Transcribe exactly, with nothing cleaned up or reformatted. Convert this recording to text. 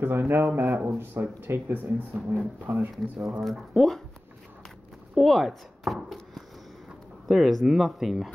Because I know Matt will just like take this instantly and punish me so hard. What? What? There is nothing.